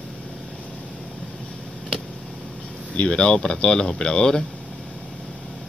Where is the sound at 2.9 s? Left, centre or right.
Left.